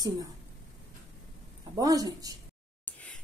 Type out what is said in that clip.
Assim, ó. Tá bom, gente?